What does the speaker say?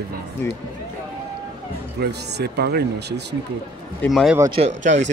Oui. Bref, c'est pareil, non? C'est juste une pote. Et Maëva, tu as resté.